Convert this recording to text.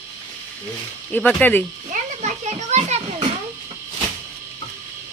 ఈ పక్కది.